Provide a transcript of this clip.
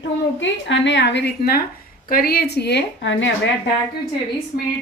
મીઠું મૂકી અને આવી રીતના કરીએ છીએ અને હવે આ ઢાંક્યું છે 20 મિનિટ.